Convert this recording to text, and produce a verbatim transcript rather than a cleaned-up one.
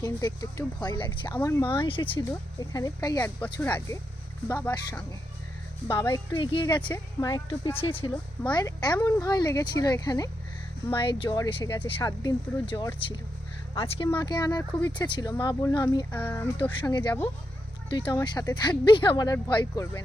কিন্তু একটু একটু ভয় লাগছে। আমার মা এসেছিল এখানে প্রায় এক বছর আগে বাবার সঙ্গে। বাবা একটু এগিয়ে গেছে, মা একটু পিছিয়ে ছিল। মায়ের এমন ভয় লেগেছিল এখানে, মায়ের জ্বর এসে গেছে, সাত দিন পুরো জ্বর ছিল। আজকে মাকে আনার খুব ইচ্ছা ছিল, মা বললো আমি আমি তোর সঙ্গে যাব, তুই তো আমার সাথে থাকবি, আমার আর ভয় করবে না।